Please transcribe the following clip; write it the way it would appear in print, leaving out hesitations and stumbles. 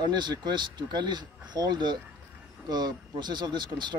Earnest request to kindly hold the process of this construction.